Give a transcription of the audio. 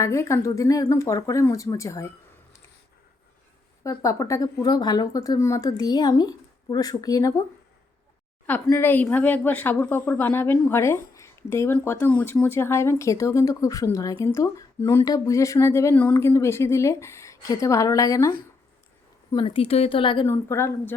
লাগে, কারণ দুদিনে একদম কড়কড়ে মুচমুচে হয়। এবার পাঁপড়টাকে পুরো ভালো মতো দিয়ে আমি পুরো শুকিয়ে নেব। আপনারা এইভাবে একবার সাবুর পাঁপড় বানাবেন ঘরে, দেখবেন কত মুচমুচে হয় এবং খেতেও কিন্তু খুব সুন্দর হয়। কিন্তু নুনটা বুঝে শুনে দেবেন, নুন কিন্তু বেশি দিলে খেতে ভালো লাগে না, মানে তিতো তিতো লাগে নুন পড়ার জন্য।